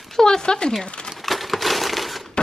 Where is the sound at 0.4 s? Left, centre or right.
Left.